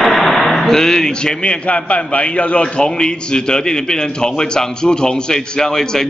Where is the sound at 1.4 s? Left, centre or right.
Left.